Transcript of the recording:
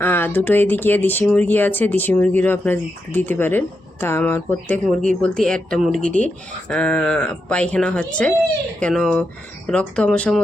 দুটো এদিকে দেশি মুরগি আছে, দেশি মুরগিরও আপনারা দিতে পারেন। তা আমার প্রত্যেক মুরগি বলতে একটা মুরগিরই পায়খানা হচ্ছে, কেন রক্ত আমাশা।